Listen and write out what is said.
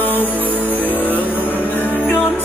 Đón.